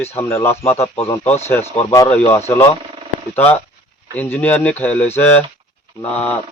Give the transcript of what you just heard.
সামনে লাস্ট মাথা পর্যন্ত শেষ করবার ইয়ে আছিল। এটা ইঞ্জিনিয়ার নি খেয়ে লইছে না।